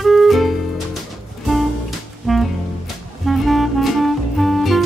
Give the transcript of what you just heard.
(no speech)